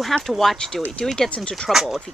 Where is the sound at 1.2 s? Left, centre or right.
Left.